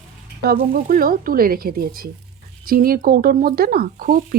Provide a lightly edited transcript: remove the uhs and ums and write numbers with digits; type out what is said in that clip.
লবঙ্গগুলো তুলে রেখে দিয়েছি। চিনির কৌটোর মধ্যে না খুব।